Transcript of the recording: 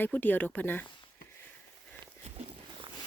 ผู้เดียวดอกพะนะ